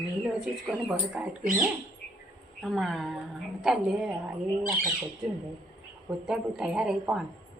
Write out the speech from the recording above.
నీళ్ళు వేసేసుకొని బుర్ర కట్టుకుని అమ్మ తల్లి అల్లు అక్కడికి వచ్చింది. వచ్చేప్పుడు తయారైపోను.